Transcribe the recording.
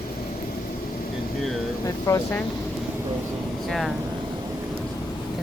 In here. With frozen? Frozen. Yeah.